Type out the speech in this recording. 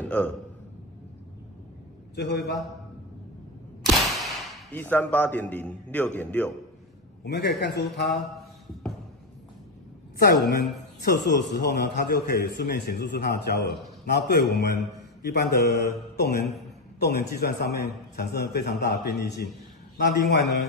2，最后一发，138.0，6.6。我们可以看出它在我们测速的时候呢，它就可以顺便显示出它的焦耳，然后对我们一般的动能计算上面产生了非常大的便利性。那另外呢，